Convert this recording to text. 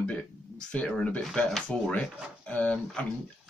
A bit fitter and a bit better for it. I mean,